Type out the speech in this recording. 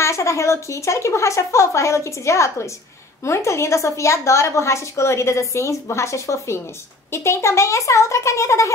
Borracha da Hello Kitty. Olha que borracha fofa, a Hello Kitty de óculos. Muito linda, a Sofia adora borrachas coloridas assim, borrachas fofinhas. E tem também essa outra caneta da